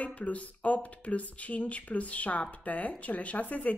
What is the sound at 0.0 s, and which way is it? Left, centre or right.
A woman's voice, left.